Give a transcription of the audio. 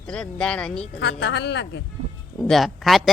તરત દાણા નીકળી ખાતા હાલ લાગે. જાય. ખાતર.